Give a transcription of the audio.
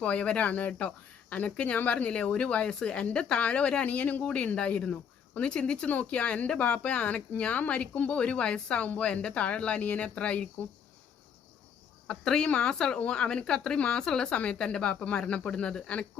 പോയവരാണ് കേട്ടോ. എനക്ക് ഞാൻ പറഞ്ഞില്ലേ, ഒരു വയസ്സ്, എന്റെ താഴെ ഒരു അനിയനും കൂടി ഉണ്ടായിരുന്നു. ഒന്ന് ചിന്തിച്ച് നോക്കിയാൽ എന്റെ ബാപ്പ ഞാൻ മരിക്കുമ്പോൾ ഒരു വയസ്സാവുമ്പോൾ എന്റെ താഴെയുള്ള അനിയൻ എത്ര ആയിരിക്കും? അത്രയും മാസം അവനക്ക് അത്രയും മാസമുള്ള സമയത്ത് എന്റെ ബാപ്പ മരണപ്പെടുന്നത്. എനിക്ക്.